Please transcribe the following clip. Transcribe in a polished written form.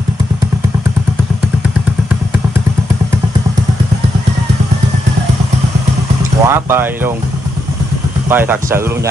Quá tê luôn, tê thật sự luôn nha.